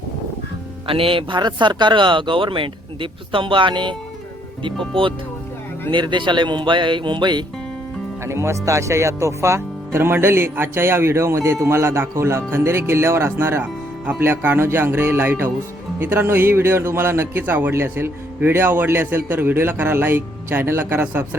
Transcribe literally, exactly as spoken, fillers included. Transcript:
आणि भारत सरकार गव्हर्नमेंट दीपस्तंभ आणि दीपपोत निर्देशालय, मुंबई मुंबई आणि मस्त अशा या तोफा. तर मंडळी, आजच्या या व्हिडिओमध्ये तुम्हाला दाखवला खंदेरी किल्ल्यावर असणारा आपल्या कान्होजी आंग्रे लाईट हाऊस. मित्रांनो, ही व्हिडिओ तुम्हाला नक्कीच आवडली असेल. व्हिडिओ आवडली असेल तर व्हिडिओला करा लाईक, चॅनलला करा सबस्क्राईब.